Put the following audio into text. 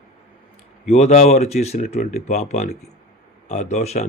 యూదావారు చేసినటువంటి పాపానికి, ఆ దోషానికి.